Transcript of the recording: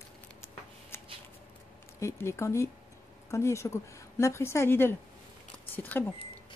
Et les candies et choco. On a pris ça à Lidl. C'est très bon.